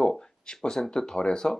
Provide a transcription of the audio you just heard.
10% 덜해서.